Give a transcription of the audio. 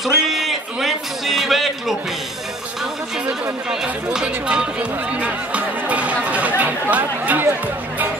Sri Viimsi Veeklubi.